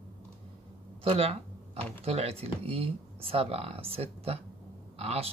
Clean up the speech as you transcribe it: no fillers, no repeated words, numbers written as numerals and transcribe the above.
طلع أو طلعت ال E 7 6 10.